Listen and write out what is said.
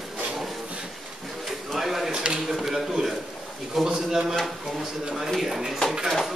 No hay variación de temperatura. ¿Y cómo se llamaría en ese caso?